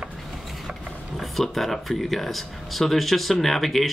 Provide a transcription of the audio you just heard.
We'll flip that up for you guys. So there's just some navigation.